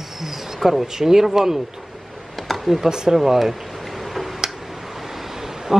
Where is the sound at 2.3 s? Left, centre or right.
Centre.